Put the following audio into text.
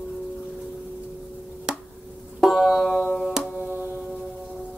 (no speech)